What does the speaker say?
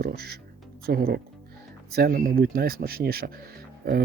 Дорожчою цього року. Це, мабуть, найсмачніша.